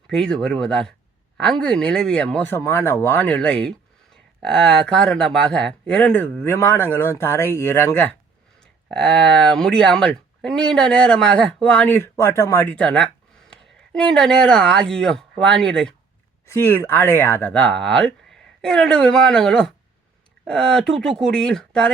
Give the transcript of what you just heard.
பெய்து வருவதால் அங்கு நிலவிய மோசமான வானிலை காரணமாக இரண்டு விமானங்களும் தரை இறங்க முடியாமல் நீண்ட நேரமாக வானில் வட்டம் அடித்தன. நீண்ட நேரம் ஆகியும் வானிலை சீர் அடையாததால் இரண்டு விமானங்களும் தூத்துக்குடியில் தரை.